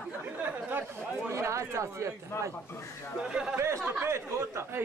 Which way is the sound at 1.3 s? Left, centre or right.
Right.